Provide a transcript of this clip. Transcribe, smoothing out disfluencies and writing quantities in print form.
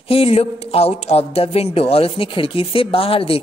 He looked out of the window, और उसने खिड़की से बाहर देखा।